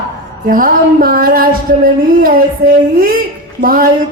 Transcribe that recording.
कि हम महाराष्ट्र में भी ऐसे ही महायुति।